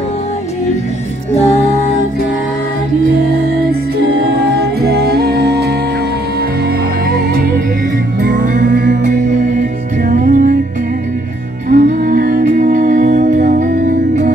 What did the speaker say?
Laughed at yesterday. Now it's dark and I'm alone.